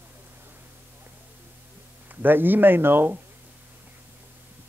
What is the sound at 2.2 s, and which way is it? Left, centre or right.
Speech, right.